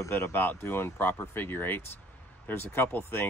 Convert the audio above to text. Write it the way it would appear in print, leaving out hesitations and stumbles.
A bit about doing proper figure eights. There's a couple things.